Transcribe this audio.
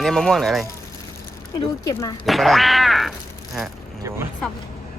นี่มะม่วงหรืออะไร ไม่รู้เก็บมา หรือฝรั่งฮะโอ้ สับ